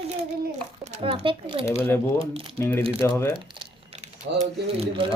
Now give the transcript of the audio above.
এবার লেবু নিংড়ে দিতে হবে।